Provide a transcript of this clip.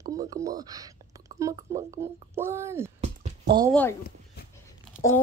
Come on, come on. Come on, come on, come on, come on. All right.